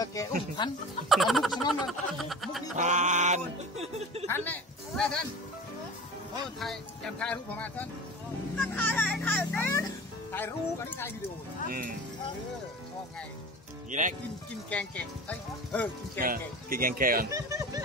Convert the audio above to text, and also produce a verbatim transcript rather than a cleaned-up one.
แกอุ้มพันมุกสนองเลย ผ่าน พันแน่แน่ท่าน โอ้ถ่ายจำถ่ายรูปประมาณท่าน ถ่ายถ่ายเต้น ถ่ายรูปอันนี้ถ่ายวิดีโอ อืม เออชอบไง นี่แหละ กินกินแกงแกะเออกินแกงแกะ กินแกงแกะกัน